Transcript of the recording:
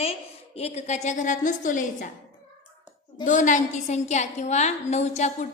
एककाच्या घरात नसतो लिहायचा. दोन अंकी संख्या किंवा 9च्या पुढ.